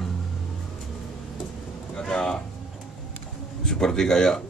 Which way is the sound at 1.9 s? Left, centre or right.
Centre.